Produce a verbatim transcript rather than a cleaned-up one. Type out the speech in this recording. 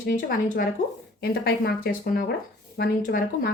నుంచి one inch వరకు ఎంత పైకి మార్క్ చేసుకున్నా కూడా వన్ ఇంచ్ వరకు మార్క్.